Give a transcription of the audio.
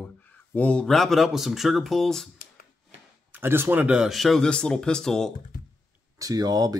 We'll wrap it up with some trigger pulls. I just wanted to show this little pistol to y'all.